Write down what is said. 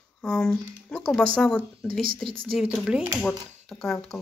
Ну, колбаса вот 239 рублей. Вот такая вот колбаса.